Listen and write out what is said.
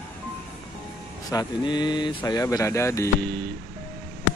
Saat ini saya berada di